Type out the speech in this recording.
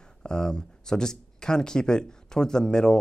So just kind of keep it towards the middle.